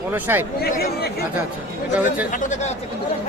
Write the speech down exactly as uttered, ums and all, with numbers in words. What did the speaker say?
উনষাট। আচ্ছা আচ্ছা, এটা হচ্ছে।